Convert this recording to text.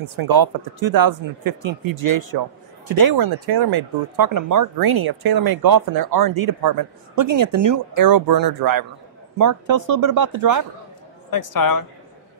Swing Golf at the 2015 PGA Show. Today we're in the TaylorMade booth talking to Mark Greaney of TaylorMade Golf in their R&D department, looking at the new AeroBurner driver. Mark, tell us a little bit about the driver. Thanks, Tyler.